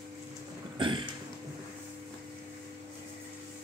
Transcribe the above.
(no speech)